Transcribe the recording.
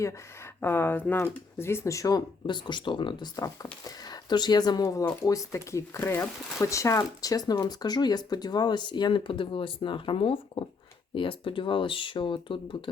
Звісно, що безкоштовна доставка. Тож я замовила ось такий креп. Хоча, чесно вам скажу, я сподівалася, я не подивилась на грамовку, і я сподівалася, що тут буде.